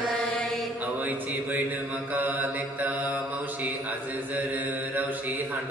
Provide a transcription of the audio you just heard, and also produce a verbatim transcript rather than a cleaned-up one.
आवयची भयण म्हाका लेखता मावशी, आज जर रावशी हांडो.